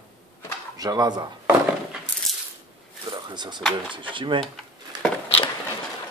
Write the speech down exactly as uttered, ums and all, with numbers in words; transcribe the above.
Żelaza. Trochę sobie wyczyścimy.